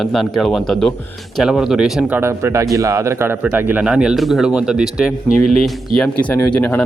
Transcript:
ಅಂತ ನಾನು ಕೇಳುವಂಥದ್ದು. ಕೆಲವರದ್ದು ration card update ಆಗಿಲ್ಲ, ಆಧಾರ್ ಕಾರ್ಡ್ ಅಪ್ಡೇಟ್ ಆಗಿಲ್ಲ. ನಾನು ಎಲ್ರಿಗೂ ಹೇಳುವಂಥದ್ದು ಇಷ್ಟೇ, ನೀವಿಲ್ಲಿ PM Kisan ಯೋಜನೆ ಹಣ.